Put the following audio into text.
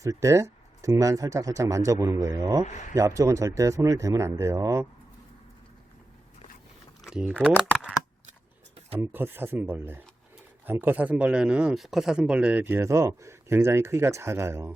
때 등만 살짝 살짝 만져보는 거예요. 이 앞쪽은 절대 손을 대면 안 돼요. 그리고 암컷 사슴벌레. 암컷 사슴벌레는 수컷 사슴벌레에 비해서 굉장히 크기가 작아요.